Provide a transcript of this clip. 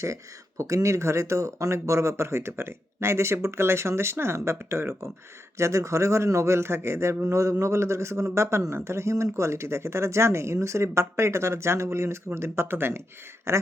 ফকিন্নির ঘরে তো অনেক বড় ব্যাপার হইতে পারে। নাই দেশে বুটকালাই সন্দেশ না, ব্যাপারটা ওইরকম। যাদের ঘরে ঘরে নোবেল থাকে, নোবেল ওদের কাছে কোনো ব্যাপার না। তারা হিউম্যান কোয়ালিটি দেখে। তারা জানে ইউনূসের এই বাটপাড়িটা, তারা জানে বলে ইউনূসকে কোনোদিন পাত্তা দেয়নি। আর।